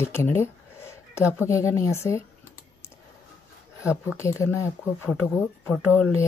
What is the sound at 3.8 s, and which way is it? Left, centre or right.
Speech, centre.